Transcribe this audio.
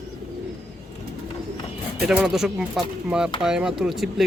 এটা মানে দর্শক পায়ে মাত্র চিপ।